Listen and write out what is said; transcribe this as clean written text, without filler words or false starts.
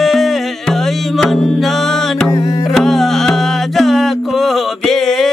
मन्नन राजाको।